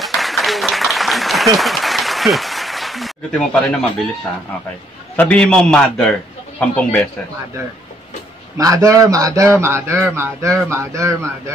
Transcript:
Sagutin mo pa rin na mabilis ha. Okay. Sabihin mo mother 10 beses. Mother. Mother, mother, mother, mother, mother, mother.